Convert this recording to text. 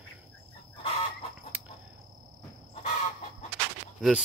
This